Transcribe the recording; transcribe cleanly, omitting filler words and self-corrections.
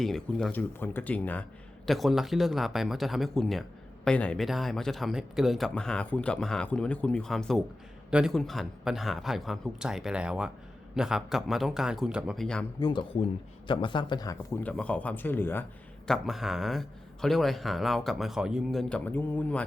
ริงหรือคุณกำลังจะหลุดพ้นก็จริงนะ แต่คนรักที่เลิกลาไปมักจะทำให้คุณเนี่ยไปไหนไม่ได้ มักจะทำให้เดินกลับมาหาคุณกลับมาหาคุณในวันที่คุณมีความสุขในวันที่คุณผ่านปัญหาผ่านความทุกข์ใจไปแล้วอะนะครับ กลับมาต้องการคุณกลับมาพยายามยุ่งกับคุณ กลับมาสร้างปัญหากับคุณกลับมาขอความช่วยเหลือ กลับมาหาเขาเรียกว่าอะไรหาเรากลับมาขอยืมเงินกลับมายุ่งวุ่นวาย